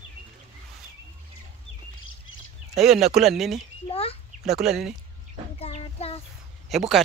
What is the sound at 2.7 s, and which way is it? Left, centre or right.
Speech, centre.